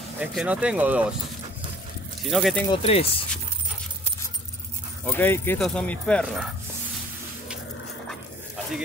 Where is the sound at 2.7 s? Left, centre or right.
Left.